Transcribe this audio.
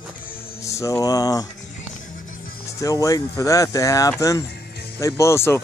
So, still waiting for that to happen. They blow so